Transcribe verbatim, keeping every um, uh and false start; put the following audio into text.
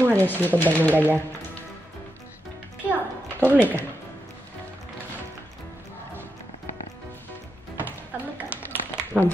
Μου αρέσει να τον παίρνω αγκαλιά. Ποιο; Το γλύκα. Πάμε κάτω. Πάμε.